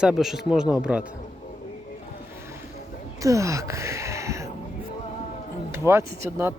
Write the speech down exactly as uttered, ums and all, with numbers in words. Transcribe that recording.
Себе щось можна обрати. Так. двадцять одна.